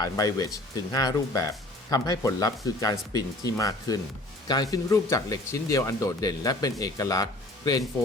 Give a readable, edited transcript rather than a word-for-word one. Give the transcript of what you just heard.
านใบเวจถึง 5 รูปแบบทำให้ผลลัพธ์คือการ spin ที่มากขึ้น การขึ้นรูปจากเหล็กชิ้นเดียวอันโดดเด่นและเป็นเอกลักษณ์ Grain 4